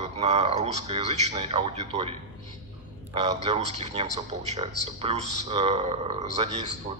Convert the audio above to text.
На русскоязычной аудитории, для русских немцев получается. Плюс задействуют.